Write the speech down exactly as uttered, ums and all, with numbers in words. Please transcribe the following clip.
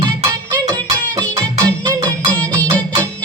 தன்னன்னதின தன்னன்னதின.